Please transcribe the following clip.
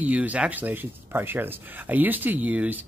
Use, actually, I should probably share this. I used to use